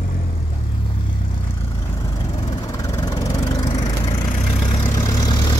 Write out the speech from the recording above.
(no speech)